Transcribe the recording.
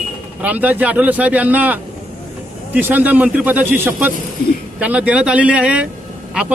रामदासजी आठवले साहेब यांना तिसऱ्यांदा मंत्रिपदाची शपथ त्यांना देण्यात आलेली आहे. आपण.